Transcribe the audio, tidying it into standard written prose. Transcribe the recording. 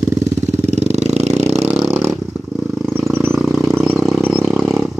(no speech)